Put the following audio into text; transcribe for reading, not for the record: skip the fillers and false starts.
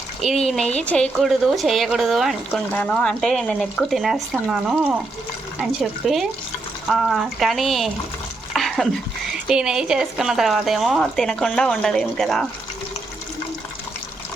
ఇది నెయ్యి చేయకూడదు చేయకూడదు అనుకుంటాను, అంటే నేను ఎక్కువ తినేస్తున్నాను అని చెప్పి. కానీ ఈ నెయ్యి చేసుకున్న తర్వాత ఏమో తినకుండా ఉండలేము కదా.